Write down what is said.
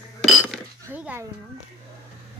Hey guys.